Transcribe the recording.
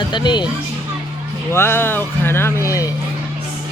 Tani. Wow, kanami.